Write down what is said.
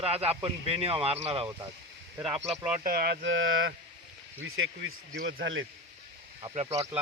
तर आज आपण बेनिवा मारणार आहोत आज. तर आपला प्लॉट आज 20-21 दिवस झालेत आपल्या प्लॉटला.